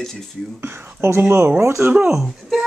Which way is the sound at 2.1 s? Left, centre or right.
Centre.